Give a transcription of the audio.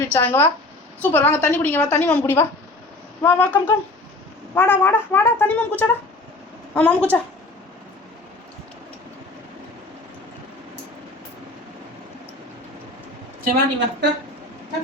இங்க வா. சூப்பர், வாங்க தண்ணி குடிங்க, வா தண்ணி மாம் குடி, வா வா வா, கம் கம், வாடா வாடா வாடா, தண்ணி மாம் குச்சாடா. ஆ மாம் குச்சா. சரி வா, நீ வா.